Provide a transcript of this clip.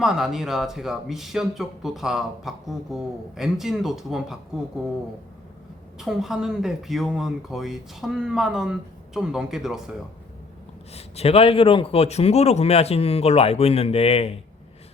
아니라 제가 미션 쪽도 다 바꾸고 엔진도 두 번 바꾸고 총 하는데 비용은 거의 1,000만 원 좀 넘게 들었어요. 제가 알기로는 그거 중고로 구매하신 걸로 알고 있는데.